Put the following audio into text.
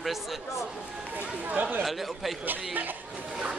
Sits. A little paper me.